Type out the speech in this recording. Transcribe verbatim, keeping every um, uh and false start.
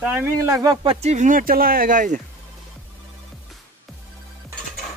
Timing लगभग पच्चीस minute चला है गाइस।